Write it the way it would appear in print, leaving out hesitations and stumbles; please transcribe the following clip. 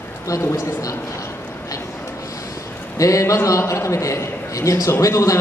マイクお持ちですか。はい。まずは改めて200勝おめでとうございます。